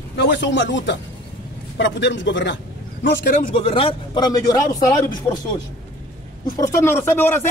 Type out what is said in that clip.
Não é só uma luta para podermos governar. Nós queremos governar para melhorar o salário dos professores. Os professores não recebem horas.